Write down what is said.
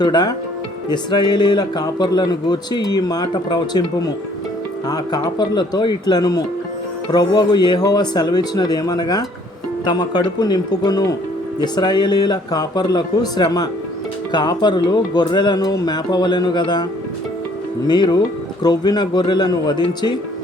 ఇశ్రాయేలీయుల కాపరులను గూర్చి ఈ మాట ప్రవచింపుము. ఆ కాపరులతో ఇట్లనుము, ప్రభువగు యెహోవా సెలవిచ్చినదేమనగా, తమ కడుపు నింపుకొను ఇశ్రాయేలీయుల కాపరులకు శ్రమ. కాపరులు గొర్రెలను మేపవలెను గదా. మీరు క్రొవ్విన గొర్రెలను వధించి